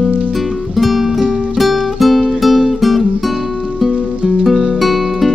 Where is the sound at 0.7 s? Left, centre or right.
Centre.